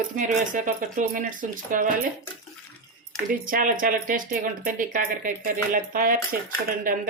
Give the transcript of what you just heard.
కొత్తిమీర వేసాక ఒక 2 మినిట్స్ ఉంచుకోవాలి. ఇది చాలా చాలా టేస్టీగా ఉంటుందండి ఈ కాకరకాయ కర్రీ. ఇలా తయారు చేసి చూడండి అందరూ.